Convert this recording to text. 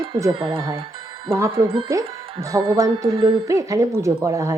পুজো করা হয়। মহাপ্রভুকে ভগবান তুল্যরূপে এখানে পুজো করা হয়।